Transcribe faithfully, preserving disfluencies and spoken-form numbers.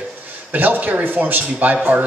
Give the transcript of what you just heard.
But healthcare reform should be bipartisan.